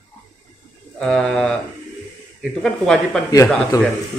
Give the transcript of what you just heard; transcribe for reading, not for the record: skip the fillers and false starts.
Itu kan kewajiban kita absen.